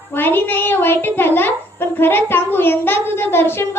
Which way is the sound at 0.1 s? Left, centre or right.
Left.